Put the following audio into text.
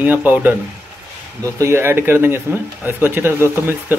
धनिया पाउडर दोस्तों ये ऐड कर देंगे इसमें और इसको अच्छी तरह से दोस्तों मिक्स कर।